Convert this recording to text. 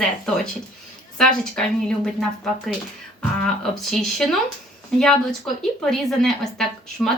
Точить. Сашечка мій любить навпаки обчищену яблучко і порізане ось так.